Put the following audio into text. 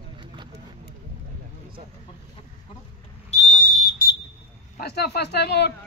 First half, first time out.